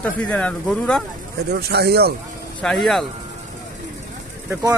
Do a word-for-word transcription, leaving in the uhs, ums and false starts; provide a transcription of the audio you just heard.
Friesian. আর গরুরা? এটা শাহিওয়াল। শাহিওয়াল। এটা।